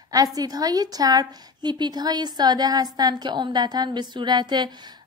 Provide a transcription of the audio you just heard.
اسیدهای چرب لیپیدهای ساده هستند که عمدتاً به صورت